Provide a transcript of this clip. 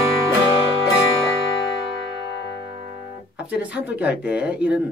넷, X입니다. 앞전에 산토끼 할 때 이런